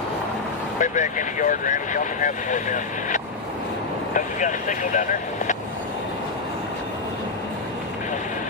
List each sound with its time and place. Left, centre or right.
0.7 s speech: left